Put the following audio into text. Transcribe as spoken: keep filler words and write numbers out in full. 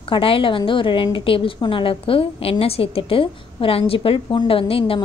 கடாயில் வந்து ஒரு ரெண்டு டேபிள் ஸ்பூன் அளவுக்கு எண்ணெய் சேர்த்துட்டு ஒரு அஞ்சு பல் பூண்டை வந்து இந்த